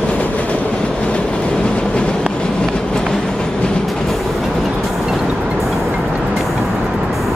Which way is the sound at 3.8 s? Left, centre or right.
Centre.